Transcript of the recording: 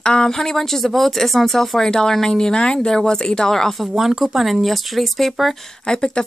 Honey Bunches of Oats is on sale for $1.99. There was $1 off of one coupon in yesterday's paper. I picked the